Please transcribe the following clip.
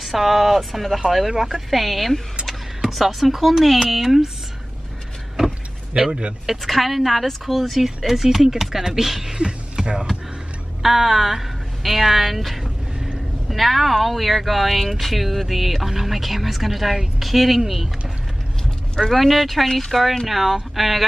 Saw some of the Hollywood Walk of Fame. Saw some cool names. Yeah, we did. It's kind of not as cool as you think it's gonna be. Yeah. And now we are going to the, oh no, my camera's gonna die. Are you kidding me? We're going to the Chinese Garden now, and I got